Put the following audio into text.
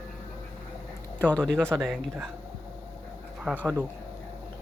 จอตัวนี้ก็แสดงอยู่นะ พาเข้าดู